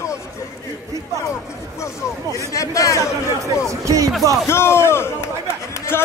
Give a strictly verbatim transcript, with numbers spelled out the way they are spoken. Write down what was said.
Keep up. Keep up. Good.